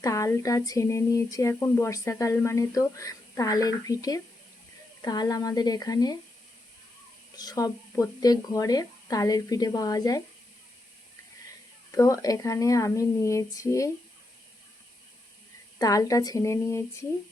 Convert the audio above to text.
তালটা ছেনে নিয়েছি। এখন বর্ষাকাল মানে তো তালের পিঠে। তাল আমাদের এখানে সব প্রত্যেক ঘরে তালের পিঠে পাওয়া যায়। তো এখানে আমি নিয়েছি, তালটা ছেনে নিয়েছি।